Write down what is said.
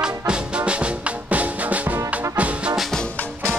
(no speech)